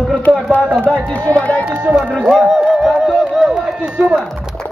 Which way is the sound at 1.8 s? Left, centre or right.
Right.